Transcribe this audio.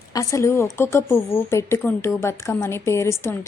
అసలు ఒక్కొక్క పువ్వు పెట్టుకుంటూ బతుకమ్మని పేరుస్తుంటే.